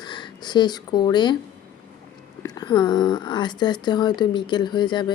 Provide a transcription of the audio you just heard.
শেষ করে আস্তে আস্তে হয়তো বিকেল হয়ে যাবে।